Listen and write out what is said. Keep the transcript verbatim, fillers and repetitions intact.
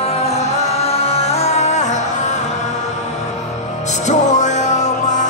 Story of my